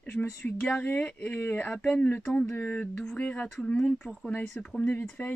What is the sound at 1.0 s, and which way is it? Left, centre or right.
Speech, left.